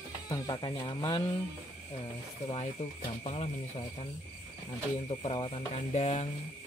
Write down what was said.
Bank pakannya aman, setelah itu gampang lah menyesuaikan nanti untuk perawatan kandang.